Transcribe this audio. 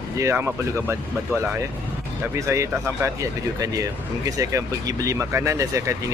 Dia amat perlukan bantuan lah ya. Tapi saya tak sampai hati nak kejutkan dia. Mungkin saya akan pergi beli makanan dan saya akan tinggal.